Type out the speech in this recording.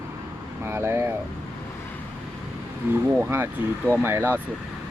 มาแล้ว vivo 5G ตัวใหม่ล่าสุด